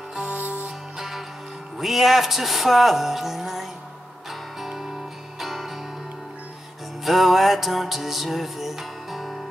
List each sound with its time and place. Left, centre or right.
0.3 s music: right
0.9 s music: centre
1.8 s speech: centre
4.3 s music: centre
7.1 s music: centre